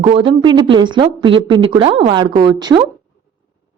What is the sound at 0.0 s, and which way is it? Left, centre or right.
A woman's voice, right.